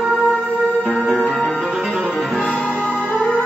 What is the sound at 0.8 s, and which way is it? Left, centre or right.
Music, right.